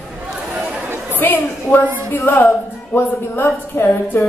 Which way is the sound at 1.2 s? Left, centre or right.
Left.